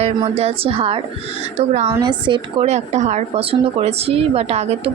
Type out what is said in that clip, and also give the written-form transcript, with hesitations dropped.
এর মধ্যে আছে হার। তো গ্রাউন্ডে সেট করে একটা হার পছন্দ করেছি, বাট আগে তো।